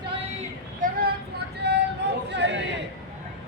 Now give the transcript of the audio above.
तरच वाचेल लोकशाही.